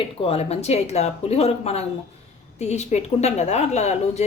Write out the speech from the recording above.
పెట్టుకోవాలి మంచిగా. ఇట్లా పులిహోరకు మనం తీసి పెట్టుకుంటాం కదా, అట్లా లూజ్.